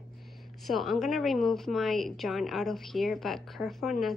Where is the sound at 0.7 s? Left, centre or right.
Centre.